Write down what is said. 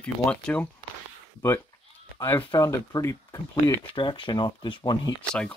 If you want to, but I've found a pretty complete extraction off this one heat cycle.